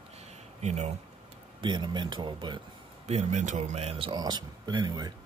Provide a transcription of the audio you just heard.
You know, being a mentor. But being a mentor, man, is awesome. But anyway.